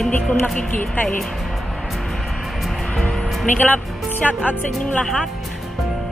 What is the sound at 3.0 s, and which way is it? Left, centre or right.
Music, centre.